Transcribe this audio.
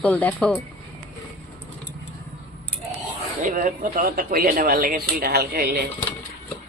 দেখো। এইভাবে কথাবার্তা কইলে না ভালো লাগে, শরীরটা হালকা হইলে।